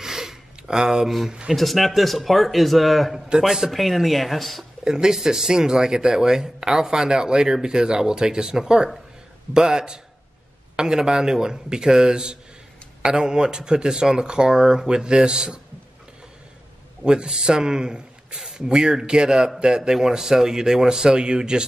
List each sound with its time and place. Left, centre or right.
0.0 s a sound: centre
1.0 s speech: centre
3.3 s speech: centre
3.7 s speech: centre
4.8 s a man's voice: right
17.0 s speech: right